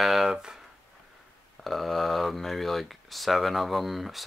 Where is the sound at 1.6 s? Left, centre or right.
Centre.